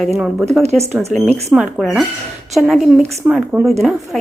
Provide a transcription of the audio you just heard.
ಇದ್ದೀನಿ, ನೋಡ್ಬೋದು. ಇವಾಗ ಜಸ್ಟ್ ಒಂದ್ಸಲ ಮಿಕ್ಸ್ ಮಾಡ್ಕೊಳ್ಳೋಣ. ಚೆನ್ನಾಗಿ ಮಿಕ್ಸ್ ಮಾಡಿಕೊಂಡು ಇದನ್ನು ಫ್ರೈ.